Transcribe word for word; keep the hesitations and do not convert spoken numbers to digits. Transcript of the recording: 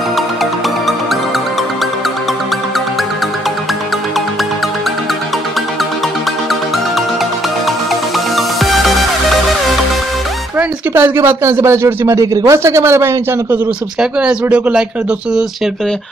Friend, इसकी price की बात करने से पहले छोटी सी हमारी एक रिक्वेस्ट है कि हमारे भाई चैनल को जरूर सब्सक्राइब करें, इस वीडियो को लाइक करें, दोस्तों से शेयर करें।